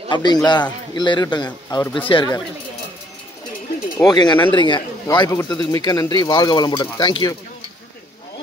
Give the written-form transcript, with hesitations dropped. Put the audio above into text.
அப்படிங்களா? இல்லை இருக்கட்டுங்க, அவர் பிஸியாக இருக்கார். ஓகேங்க, நன்றிங்க. வாய்ப்பு கொடுத்ததுக்கு மிக்க நன்றி. வாழ்க வளமுடன். Thank you.